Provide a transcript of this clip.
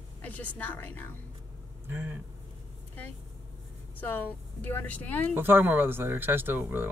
It's just not right now. All right. Okay? So, do you understand? We'll talk more about this later, because I still really